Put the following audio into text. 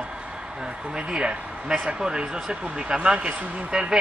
come dire, messa a correre risorse pubbliche, ma anche sugli interventi.